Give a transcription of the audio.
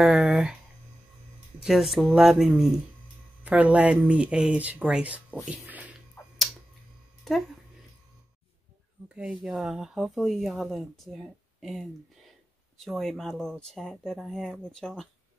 For just loving me, for letting me age gracefully. Yeah. Okay, y'all. Hopefully y'all enjoyed my little chat that I had with y'all.